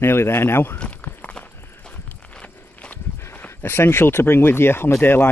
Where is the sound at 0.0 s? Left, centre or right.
Left.